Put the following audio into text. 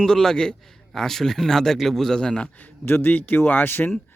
সুন্দর লাগে, আসলে না দেখলে বোঝা যায় না। যদি কেউ আসেন।